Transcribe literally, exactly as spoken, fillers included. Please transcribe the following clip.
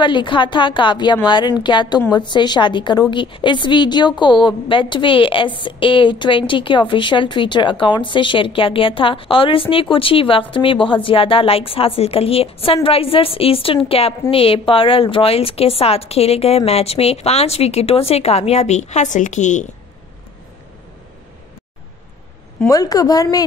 लिखा था, काव्या मारन क्या तुम मुझसे शादी करोगी। इस वीडियो को बेटवे S A twenty के official Twitter account से शेयर किया गया था और इसने कुछ ही वक्त में बहुत ज्यादा लाइक्स हासिल कर लिए। Sunrisers Eastern Cape ने पार्ल रॉयल्स के साथ खेले गए मैच में पांच विकेटों से कामयाबी हासिल की। मुल्क भर में।